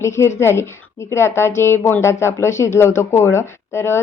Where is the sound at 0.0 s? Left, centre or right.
Left.